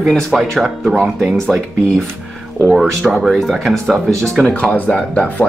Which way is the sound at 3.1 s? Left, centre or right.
Centre.